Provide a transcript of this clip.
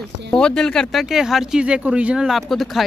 बहुत दिल करता है कि हर चीज़ एक ओरिजिनल आपको दिखाई।